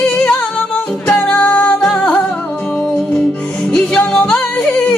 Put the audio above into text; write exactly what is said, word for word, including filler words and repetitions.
La Monterada y yo no veía.